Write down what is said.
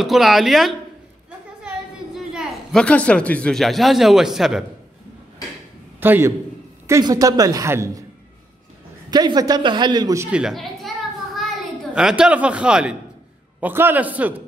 الكرة عاليا فكسرت الزجاج. فكسرت الزجاج، هذا هو السبب. طيب كيف تم الحل؟ كيف تم حل المشكلة؟ اعترف خالد. اعترف خالد وقال الصدق.